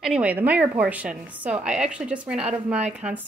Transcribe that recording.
Anyway, the Meijer portion. So I actually just ran out of my